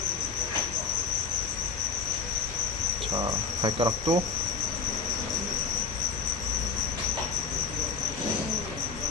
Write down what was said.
자, 발가락도.